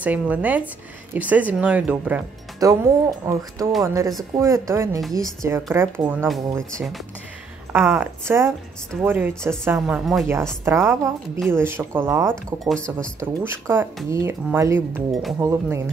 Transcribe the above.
Цей млинець, і все зі мною добре. Тому, хто не ризикує, той не їсть крепу на вулиці. А це створюється саме моя страва: білий шоколад, кокосова стружка і малібу. Головний.